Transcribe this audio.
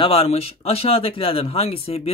Ne varmış? Aşağıdakilerden hangisi bir